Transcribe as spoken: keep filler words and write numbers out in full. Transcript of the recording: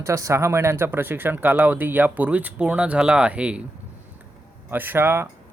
सहा महिन्यांचा प्रशिक्षण कालावधी यापूर्वीच पूर्ण झाला आहे, अशा.